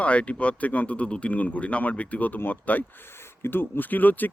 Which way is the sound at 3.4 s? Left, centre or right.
Left.